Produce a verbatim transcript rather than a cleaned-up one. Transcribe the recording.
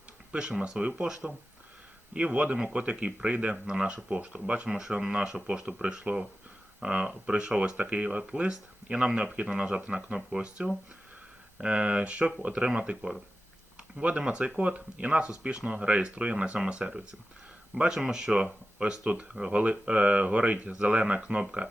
Пишемо свою пошту і вводимо код, який прийде на нашу пошту. Бачимо, що на нашу пошту прийшло, е, прийшов ось такий от лист, і нам необхідно нажати на кнопку ось цю, е, щоб отримати код. Вводимо цей код, і нас успішно реєструє на цьому сервісі. Бачимо, що ось тут голи- е, горить зелена кнопка.